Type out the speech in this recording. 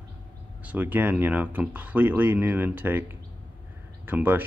So again, you know, completely new intake combustion.